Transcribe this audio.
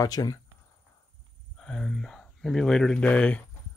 Watching, and maybe later today.